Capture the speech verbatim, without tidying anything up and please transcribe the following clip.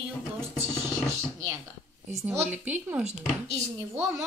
Горсть снега. Из него Вот. Лепить можно, да? Из него.